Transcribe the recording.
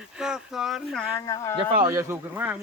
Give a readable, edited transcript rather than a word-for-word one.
ก็สอนนาง อย่าเฝ้าอย่าสูบขึ้นมา